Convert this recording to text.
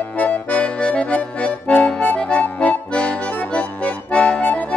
(no speech)